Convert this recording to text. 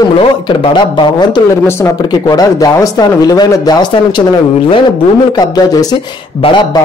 లో ఇక్కడ బడా భవంతులు నిర్మిస్తున్నప్పటికీ కూడా దేవస్థానానికి చెందిన విలువైన భూములు కబ్జా చేసి బడా